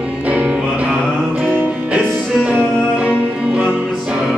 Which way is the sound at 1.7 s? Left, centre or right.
Right.